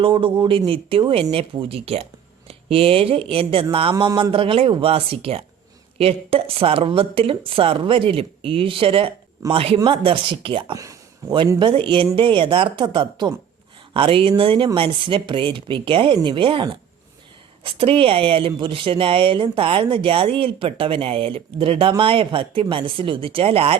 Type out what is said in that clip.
ോടുകൂടി നിത്യവും എന്നെ പൂജിക്കുക. 7. എന്റെ നാമമന്ത്രങ്ങളെ ഉപാസിക്കുക. 8. സർവത്തിലും സർവരിലും ഈശ്വര മഹിമ ദർശിക്കുക. 9. എന്റെ യഥാർത്ഥ തത്വം അറിയുന്നതിന് മനസ്സിനെ പ്രേരിപ്പിക്കുക എന്നിവയാണ്. സ്ത്രീയായാലും പുരുഷനായാലും താഴ്ന്ന ജാതിയിൽപ്പെട്ടവനായാലും ദൃഢമായ ഭക്തി മനസ്സിലുദിച്ചാൽ.